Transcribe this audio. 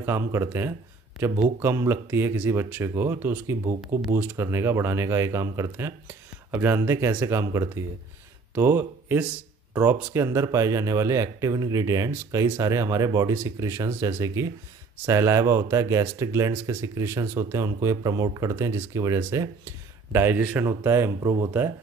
काम करते हैं। जब भूख कम लगती है किसी बच्चे को तो उसकी भूख को बूस्ट करने का, बढ़ाने का ये काम करते हैं। अब जानते हैं कैसे काम करती है। तो इस ड्रॉप्स के अंदर पाए जाने वाले एक्टिव इंग्रेडिएंट्स कई सारे हमारे बॉडी सिक्रीशंस जैसे कि सैलाइवा होता है, गैस्ट्रिक ग्लैंड्स के सिक्रीशंस होते हैं, उनको ये प्रमोट करते हैं, जिसकी वजह से डाइजेशन होता है, इम्प्रूव होता है।